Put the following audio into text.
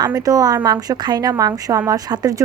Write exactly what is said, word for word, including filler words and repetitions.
আমি তো আর মাংস খাই না, মাংস আমার সাথের।